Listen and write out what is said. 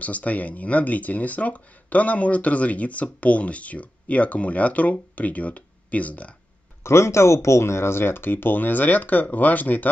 Состоянии на длительный срок, то она может разрядиться полностью, и аккумулятору придет пизда. Кроме того, полная разрядка и полная зарядка – важный этап.